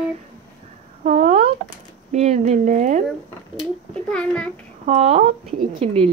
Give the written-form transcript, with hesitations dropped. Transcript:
Hop bir dilim. Gitti parmak. Hop iki dilim.